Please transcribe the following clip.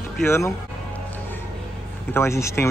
Piano. Então a gente tem o